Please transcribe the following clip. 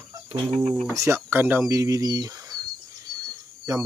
Tunggu siap kandang biri-biri yang.